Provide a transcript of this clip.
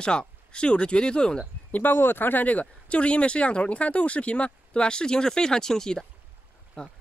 少是有着绝对作用的。你包括唐山这个，就是因为摄像头，你看都有视频嘛，对吧？事情是非常清晰的，啊。